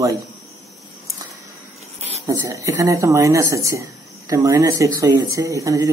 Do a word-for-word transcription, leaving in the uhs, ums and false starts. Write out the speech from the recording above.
Y. আচ্ছা, এখানে একটা মাইনাস আছে, একটা minus x Y আছে, এখানে যদি।